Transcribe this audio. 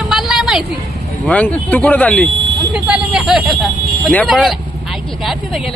मला नाही माहिती. मग तू कुठं चालली? मी चालले मेळाव्याला. पण तिथं नेपाळ? ऐकलं का, तिथं गेलं.